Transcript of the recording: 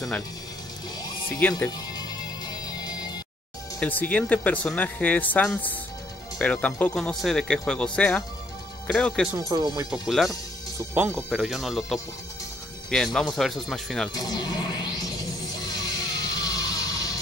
Siguiente. El siguiente personaje es Sans, pero tampoco no sé de qué juego sea. Creo que es un juego muy popular, supongo, pero yo no lo topo. Bien, vamos a ver su Smash final.